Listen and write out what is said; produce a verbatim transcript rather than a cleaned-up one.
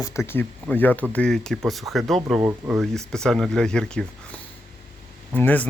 Такий, я туди, типу, сухе добриво е, спеціально для огірків. Не знаю.